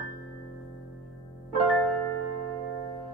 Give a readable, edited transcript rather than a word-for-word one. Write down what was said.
(no speech)